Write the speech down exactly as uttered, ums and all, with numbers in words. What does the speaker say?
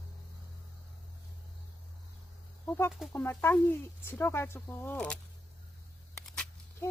호박고구마 땅이 질어가지고.